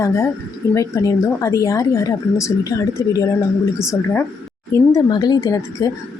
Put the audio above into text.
நாங்கள் இன்வைட் பண்ணியிருந்தோம். அது யார் யார் அப்படின்னு சொல்லிட்டு அடுத்த வீடியோவில் நான் உங்களுக்கு சொல்கிறேன். இந்த மகளிர் தினத்துக்கு.